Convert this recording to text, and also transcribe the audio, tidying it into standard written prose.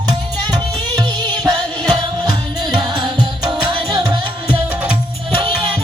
ఈ బంధం అనురాగపు అనుబంధం.